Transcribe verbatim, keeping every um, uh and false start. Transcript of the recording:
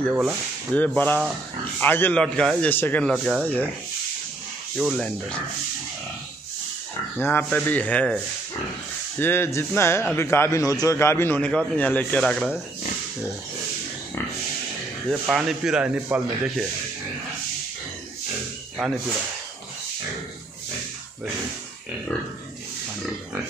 ये वाला, ये बड़ा आगे लटका है, ये सेकंड लटका है, ये ये लैंडर यहाँ पे भी है। ये जितना है अभी गाभिन हो चुका है, गाभिन होने के बाद यहाँ लेके रख रहा है। ये ये पानी पी रहा है नेपाल में, देखिए पानी पी रहा है, देखिए पानी पी रहा है।